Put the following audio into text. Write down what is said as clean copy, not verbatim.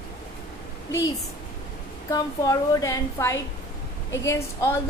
Please come forward and fight against all.